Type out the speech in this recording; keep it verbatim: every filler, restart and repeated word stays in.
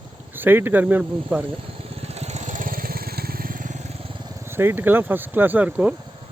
சைட்டுக்கு அருமையான பூமி பாருங்கள். சைட்டுக்கெல்லாம் ஃபஸ்ட் கிளாஸாக இருக்கும்.